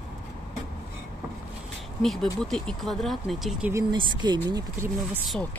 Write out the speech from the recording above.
Міг би бути і квадратний, тільки він низький, мені потрібно високий.